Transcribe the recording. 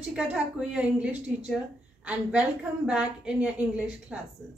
Ruchika Thakur, your English teacher, and welcome back in your English classes.